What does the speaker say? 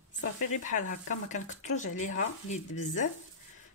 صافي غير بحال هكا، ما كنكثروش عليها اليد بزاف.